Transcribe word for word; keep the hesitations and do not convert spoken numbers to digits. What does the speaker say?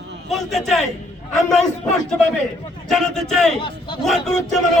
বলতে চাই, আমরা স্পষ্টভাবে জানাতে চাই, ওয়াকারুজ্জামান।